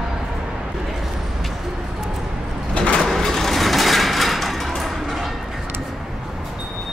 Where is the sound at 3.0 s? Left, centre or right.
Centre.